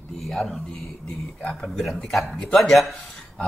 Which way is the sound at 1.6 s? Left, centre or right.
Centre.